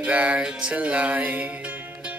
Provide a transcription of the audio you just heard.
Back to life.